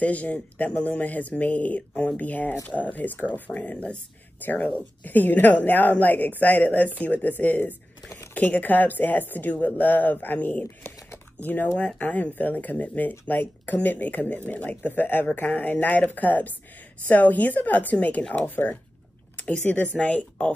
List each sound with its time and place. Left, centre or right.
0.0 s a woman's voice: left
3.7 s speech: left
4.5 s a woman's voice: left
10.6 s typing: left
11.3 s a woman's voice: left
19.5 s speech: left